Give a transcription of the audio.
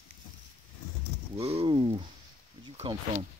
Whoa, where'd you come from?